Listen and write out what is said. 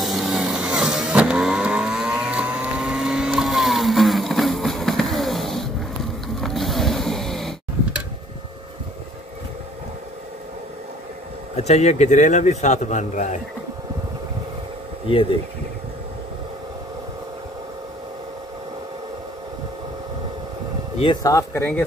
अच्छा, ये गजरेला भी साथ बन रहा है, ये देखिए। ये साफ करेंगे।